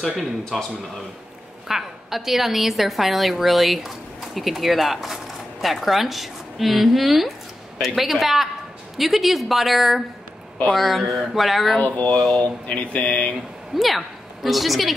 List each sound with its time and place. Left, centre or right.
0.2 s a woman's voice: centre
1.7 s a woman's voice: centre
12.4 s speech: left
13.7 s a woman's voice: centre